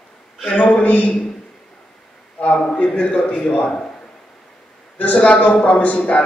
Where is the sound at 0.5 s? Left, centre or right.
Left.